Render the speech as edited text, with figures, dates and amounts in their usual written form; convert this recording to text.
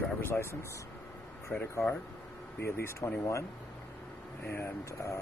Driver's license, credit card, be at least 21, and